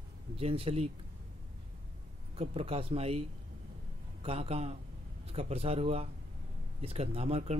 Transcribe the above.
जैन शैली कब प्रकाश में आई, कहाँ कहाँ इसका प्रसार हुआ, इसका नामकरण।